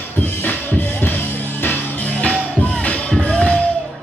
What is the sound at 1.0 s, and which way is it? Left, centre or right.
Music, left.